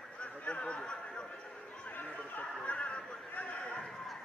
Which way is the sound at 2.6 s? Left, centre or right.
Left.